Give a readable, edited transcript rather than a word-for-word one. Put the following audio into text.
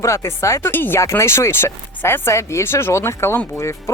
Брати з сайту і якнайшвидше. Все це, більше жодних каламбурів.